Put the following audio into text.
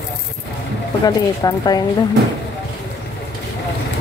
Pagalitan tayo doon.